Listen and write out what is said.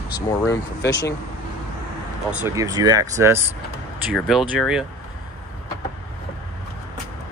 Some more room for fishing. Also gives you access to your bilge area.